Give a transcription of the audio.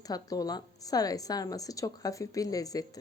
Tatlı olan saray sarması çok hafif bir lezzettir.